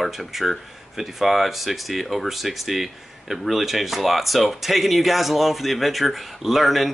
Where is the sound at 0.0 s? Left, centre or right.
Centre.